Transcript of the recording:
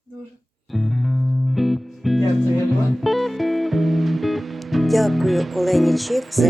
Дуже. Дякуємо. Дякую Олені Чих за